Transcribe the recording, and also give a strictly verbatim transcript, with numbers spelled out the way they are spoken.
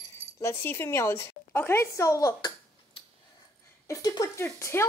Let's see if it meows. Okay, so look. If they put their tail